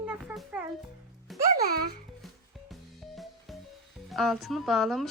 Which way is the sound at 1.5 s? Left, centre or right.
Right.